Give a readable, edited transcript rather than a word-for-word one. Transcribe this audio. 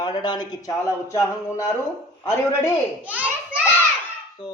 ఆడడానికి చాలా ఉత్సాహంగా ఉన్నారు. Are you ready? So.